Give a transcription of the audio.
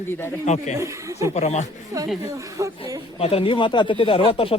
Okay, super ಅಮ್ಮ. ಮಾತ್ರ ನೀವು ಮಾತ್ರ ಹತ್ತಿರ 60 ವರ್ಷ.